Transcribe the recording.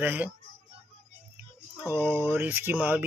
है और इसकी माँ भी।